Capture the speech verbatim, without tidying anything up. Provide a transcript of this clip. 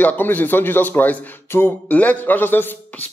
Accomplished in Son Jesus Christ to let righteousness.